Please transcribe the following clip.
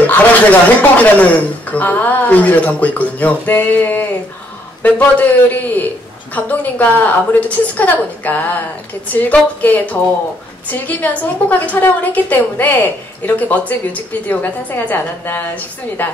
파란새가 행복이라는 그 의미를 담고 있거든요. 네. 멤버들이 감독님과 아무래도 친숙하다 보니까 이렇게 즐겁게 더 즐기면서 행복하게 촬영을 했기 때문에 이렇게 멋진 뮤직비디오가 탄생하지 않았나 싶습니다.